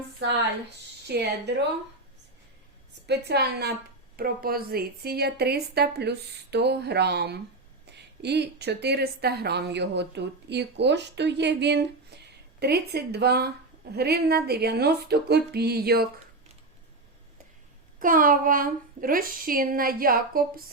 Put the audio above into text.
Саль щедро. Спеціальна пропозиція 300 плюс 100 грам. І 400 грам його тут. І коштує він 32 гривна 90 копійок. Кава розчинна Якобс.